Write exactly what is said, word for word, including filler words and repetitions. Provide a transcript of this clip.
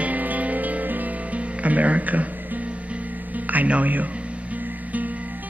America, I know you.